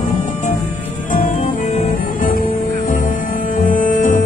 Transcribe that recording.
(no speech)